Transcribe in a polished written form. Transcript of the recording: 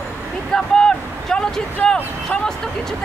বিজ্ঞাপন, চলচ্চিত্র সমস্ত কিছুতে।